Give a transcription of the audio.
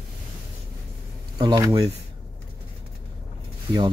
Along with your